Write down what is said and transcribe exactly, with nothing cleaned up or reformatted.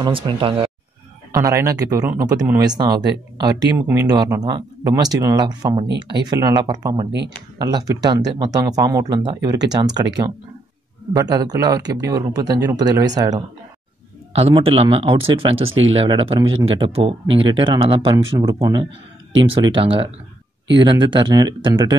Announce பண்ணிட்டாங்க. ஆனால் ரெய்னாக்கு இப்போ வெறும் முப்பத்தி மூணு வயசு தான் ஆகுது. அவர் டீமுக்கு மீண்டு வரணும்னா டொமஸ்டிக்கில் நல்லா பர்ஃபார்ம் பண்ணி, ஐபிஎல் நல்லா பர்ஃபார்ம் பண்ணி, நல்லா ஃபிட்டாக வந்து மற்றவங்க ஃபார்ம் அவுட்டில் இருந்தால் இவருக்கு சான்ஸ் கிடைக்கும். பட் அதுக்குள்ளே அவருக்கு எப்படியும் ஒரு முப்பத்தஞ்சு முப்பத்தேழு வயசு ஆகிடும். அது மட்டும் இல்லாமல் out side franchise லீகில் விளையாட பர்மிஷன் கேட்டப்போ நீங்கள் ரிட்டையர் ஆனால் தான் பர்மிஷன் கொடுப்போன்னு டீம் சொல்லிட்டாங்க. இதுலேருந்து தன் தன் ரிட்டையர்.